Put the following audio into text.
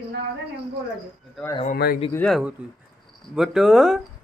તમારે મારી દીકરી જાય હોતું બટો.